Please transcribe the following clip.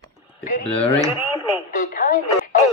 Bit blurry. Good evening. The time is.